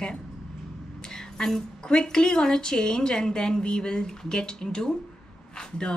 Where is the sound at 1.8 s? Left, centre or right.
Centre.